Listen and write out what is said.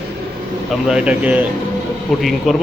আমরা এটাকে পুটিং করব।